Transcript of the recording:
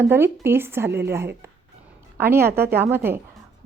एकंदरीत 30 झालेले आहेत. आणि आता त्यामध्ये.